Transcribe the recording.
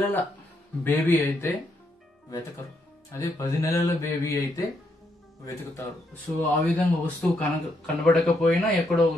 నెలల బేబీ అయితే వెతకరు, అదే 10 నెలల బేబీ అయితే వెతుకుతారు. సో ఆ విధంగా వస్తువు కనబడకపోయినా ఎక్కడో ఒక